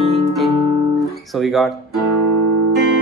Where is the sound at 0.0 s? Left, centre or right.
Centre.